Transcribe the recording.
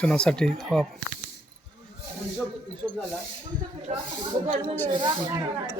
दर्शनासाठी.